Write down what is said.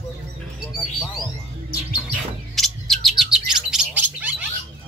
Gua kan bawa, Mas.